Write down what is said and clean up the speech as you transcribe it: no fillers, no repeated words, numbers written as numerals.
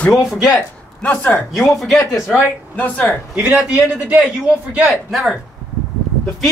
You won't forget. No, sir. You won't forget this, right? No, sir. Even at the end of the day, you won't forget. Never. The